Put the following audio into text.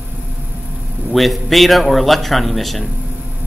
With beta or electron emission,